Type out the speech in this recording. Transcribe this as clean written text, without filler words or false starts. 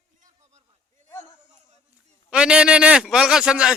ওই নে নে নে, বল কার।